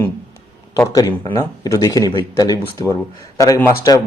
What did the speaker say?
তরকারি মনে হয় না, একটু দেখে নি ভাই, তাহলেই বুঝতে পারবো। তার আগে মাছটা।